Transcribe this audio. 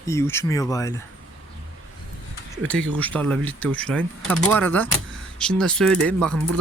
İyi uçmuyor bari. Şu öteki kuşlarla birlikte uçurayım. Ha bu arada şimdi de söyleyeyim. Bakın burada.